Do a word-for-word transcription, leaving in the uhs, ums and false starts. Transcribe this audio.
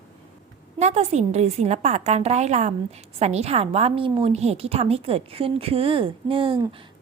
นาฏศิลป์หรือศิลปะการร่ายรำ สันนิษฐานว่ามีมูลเหตุที่ทำให้เกิดขึ้นคือ หนึ่ง.